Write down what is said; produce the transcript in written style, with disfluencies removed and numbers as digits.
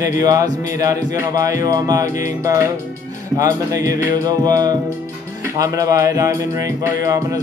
If you ask me, Daddy's gonna buy you a mockingbird. I'm gonna give you the world. I'm gonna buy a diamond ring for you. I'm gonna